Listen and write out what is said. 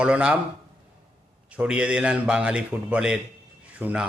বড় নাম, ছড়িয়ে দিলেন বাঙালি ফুটবলের সুনাম।